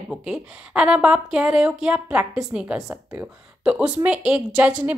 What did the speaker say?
Advocate, and अब आप कह रहे हो कि आप प्रैक्टिस नहीं कर सकते हो। तो उसमें एक जज ने।